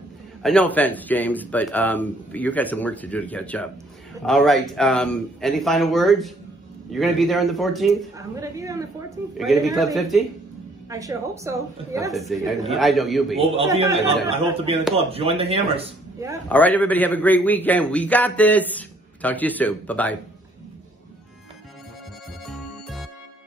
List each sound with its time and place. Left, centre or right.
0.4 s a man's voice: centre
8.4 s a woman's voice: centre
9.4 s a man's voice: centre
13.4 s a woman's voice: centre
16.4 s a man's voice: centre
22.4 s music: centre